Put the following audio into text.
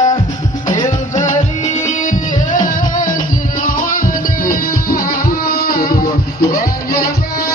من ثنيات الوداع وجب.